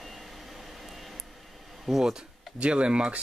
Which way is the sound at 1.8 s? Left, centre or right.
Centre.